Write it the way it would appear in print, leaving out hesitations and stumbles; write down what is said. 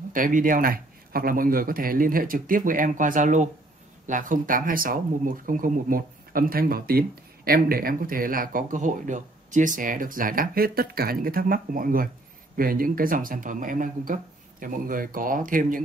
Cái video này, hoặc là mọi người có thể liên hệ trực tiếp với em qua Zalo là 0826 110011, âm thanh Bảo Tín. Em để em có thể là có cơ hội được chia sẻ, được giải đáp hết tất cả những cái thắc mắc của mọi người về những cái dòng sản phẩm mà em đang cung cấp, để mọi người có thêm những.